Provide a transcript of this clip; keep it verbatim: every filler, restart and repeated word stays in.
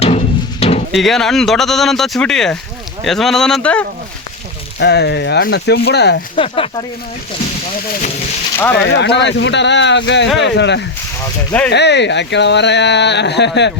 ಈಗೇನು ಅಣ್ಣ ದೊಡ್ಡದನಂತ ಹಚ್ಬಿಟ್ಟಿ, ಯಜಮಾನ ಅದಾನಂತ. ಏಯ್ ಅಣ್ಣ ಸಿಂಬುಡ ಅಣ್ಣ ಹಚ್ಬಿಟ್ಟಾರ ಹಗ್ಗ. ಏಯ್ ಅಕ್ಕೆಳ ಮಾರಾಯ.